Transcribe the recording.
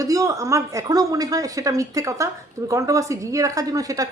যদিও আমার এখনও মনে হয় সেটা মিথ্যে কথা, তুমি কন্ট্রোভার্সি জিইয়ে রাখার জন্য সেটা।